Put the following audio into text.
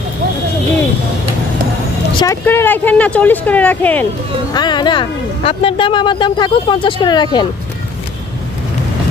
60 করে রাখেন না, 40 করে রাখেন। না, আপনার দাম আমার দাম থাকুক, 50 করে রাখেন।